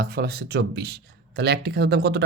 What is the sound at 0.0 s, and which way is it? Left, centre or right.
Speech, right.